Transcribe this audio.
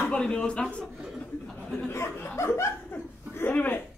Everybody knows that. Anyway.